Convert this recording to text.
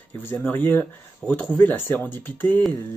Et vous aimeriez retrouver la sérendipité,